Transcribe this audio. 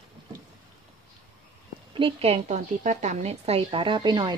พริกแกงต๋อนตี้ป้าต๋ำเนี่ยใส่ป๋าร้าไปหน่อย